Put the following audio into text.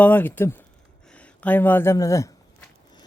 Babama gittim. Kayınvalidemle de.